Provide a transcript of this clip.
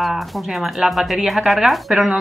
¿cómo se llama? Las baterías a cargar, pero no